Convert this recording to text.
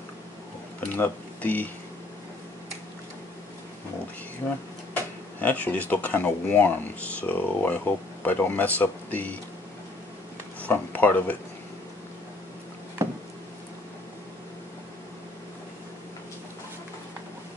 Open up the mold here. Actually, it's still kind of warm, so I hope I don't mess up the front part of it.